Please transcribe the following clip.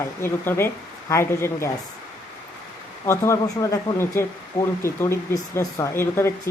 এর উত্তর হবে হাইড্রোজেন গ্যাস। অথবা প্রশ্নটা দেখো, নিচের কোনটি তড়িৎ বিশ্লেষ্য? এর উত্তর হবে।